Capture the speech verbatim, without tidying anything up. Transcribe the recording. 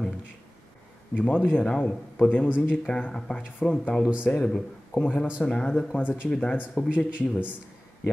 De modo geral, podemos indicar a parte frontal do cérebro como relacionada com as atividades objetivas e